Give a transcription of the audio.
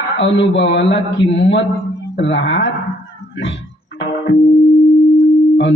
अनुभवाला किंमत राहत नाही.